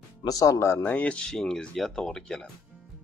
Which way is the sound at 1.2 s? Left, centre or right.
Centre.